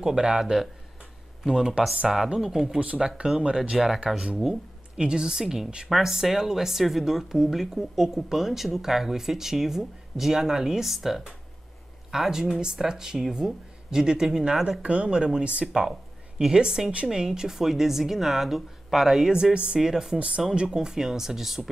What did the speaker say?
Cobrada no ano passado, no concurso da Câmara de Aracaju, e diz o seguinte: Marcelo é servidor público ocupante do cargo efetivo de analista administrativo de determinada Câmara Municipal e recentemente foi designado para exercer a função de confiança de